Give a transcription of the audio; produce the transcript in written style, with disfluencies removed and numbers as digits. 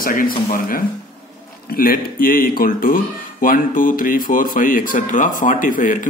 Second sum பாருங்க. Let A equal to 1 2 3 4 5 etcetera 45 வரைக்கும்.